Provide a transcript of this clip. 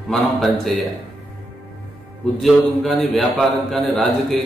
మనం పనిచేయాలి. ఉద్యోగం కానీ, వ్యాపారం కానీ, రాజకీయ.